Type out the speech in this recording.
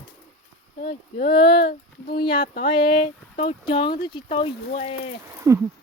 Ntoo yas tod es tau cog twb tsis tau yuav es.